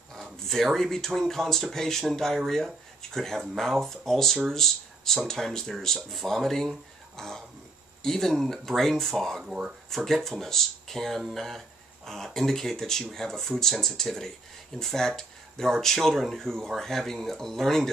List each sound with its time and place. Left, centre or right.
0.1 s speech: centre
9.4 s speech: centre
9.8 s speech: centre